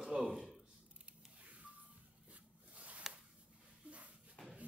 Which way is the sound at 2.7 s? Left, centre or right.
Right.